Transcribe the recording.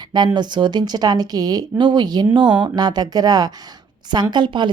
నన్ను శోధించటానికి నువ్వు ఎన్నో నా దగ్గర సంకల్పాలు.